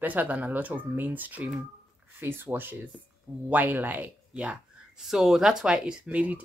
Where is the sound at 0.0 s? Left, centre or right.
Right.